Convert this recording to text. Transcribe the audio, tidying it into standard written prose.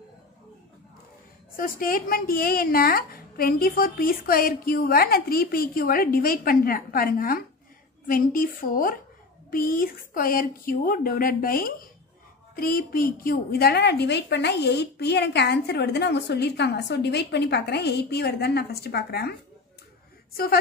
So statement A என்ன? 24 p square கியூவை நான் 3 B கியூவால் divide பண்ணுறேன். பாருங்கள், 24 p square q divided by 3 pq. இதெல்லாம் நான் டிவைட் பண்ணால் 8 பி எனக்கு ஆன்சர் வருதுன்னு அவங்க சொல்லியிருக்காங்க. ஸோ டிவைட் பண்ணி பார்க்குறேன், 8 பி வருதான்னு நான் ஃபஸ்ட்டு பார்க்குறேன். ஸோ.